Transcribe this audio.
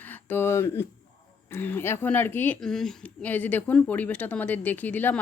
তো এখন আর কি এই যে দেখুন পরিবেশটা তোমাদের দেখিয়ে দিলাম।